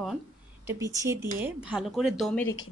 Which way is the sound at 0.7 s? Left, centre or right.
Centre.